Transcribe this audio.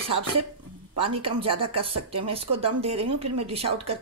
हिसाब से पानी कम ज़्यादा कर सकते हैं। मैं इसको दम दे रही हूँ, फिर मैं डिश आउट कर।